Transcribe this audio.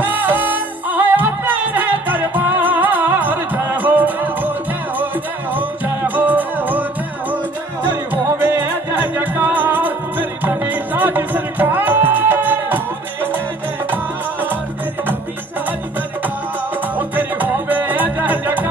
आया तेरे दरबार। जय हो जय हो जय हो जय हो, तेरी होवे जय जयकार मेरी नबी शाह जी सरकार। ओ तेरी होवे जय जयकार।